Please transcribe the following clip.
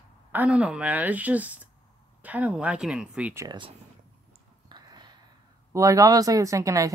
I don't know, man. It's just kind of lacking in features. Like, obviously, thinking I